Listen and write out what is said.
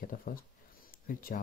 था फर्स्ट। फिर।